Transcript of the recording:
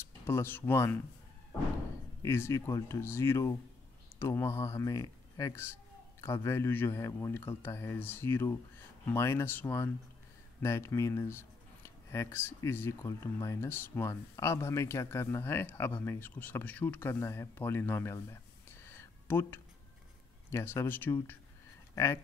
Plus 1 is equal to 0, तो वहाँ हमें x का वैल्यू जो है वो निकलता है 0 minus 1, that means x is equal to minus 1। अब हमें क्या करना है, अब हमें इसको सब्स्टिट्यूट करना है पॉलिनोमियल में। पुट या सब्स्टिट्यूट x।